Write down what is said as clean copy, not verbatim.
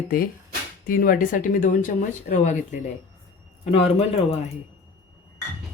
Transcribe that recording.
ते 3 वाटीसाठी मी 2 चमच रवा घेतलेला आहे, नॉर्मल रवा आहे.